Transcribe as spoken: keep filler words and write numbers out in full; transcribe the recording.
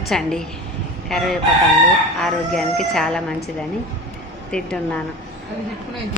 అండి, కరివేపాకు ఆరోగ్యానికి చాలా మంచిదని తింటున్నాను.